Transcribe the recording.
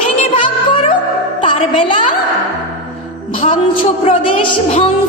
ভেঙে ভাগ করো, তার বেলা ভাঙছ প্রদেশ।